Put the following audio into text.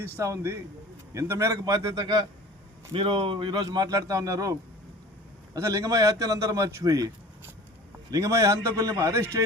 ఇస్తా ఉంది. ఎంత మేరకు బాధ్యతగా మీరు ఈరోజు మాట్లాడుతూ ఉన్నారు? అసలు లింగమయ్య హత్యలు అందరూ మర్చిపోయి లింగమయ్య హంతకుల్ని అరెస్ట్.